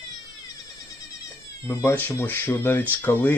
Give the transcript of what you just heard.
Ми бачимо, що навіть шкали.